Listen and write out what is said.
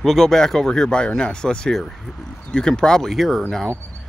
We'll go back over here by her nest. Let's hear. You can probably hear her now.